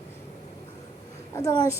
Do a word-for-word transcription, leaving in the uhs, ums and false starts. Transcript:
Arkadaşlar.